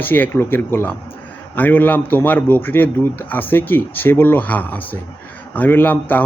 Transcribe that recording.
এক লোকের গোলাম। আমি বললাম, তোমার বকরিতে দুধ আছে কি? সে বলল, হ্যাঁ আছে। আমি বললাম, তাহলে।